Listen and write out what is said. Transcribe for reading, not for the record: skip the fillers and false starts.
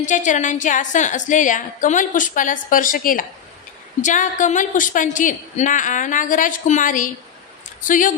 चरणांचे आसन असलेल्या कमलपुष्पाला स्पर्श केला. ज्या कमलपुष्पांची नागराज कुमारी सुयोग्य.